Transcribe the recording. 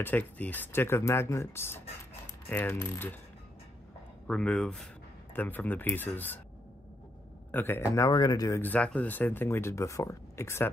Take the stick of magnets and remove them from the pieces. Okay, and now we're going to do exactly the same thing we did before, except